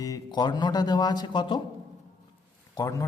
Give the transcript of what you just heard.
কর্ণটা দেওয়া আছে কত? কর্ণ।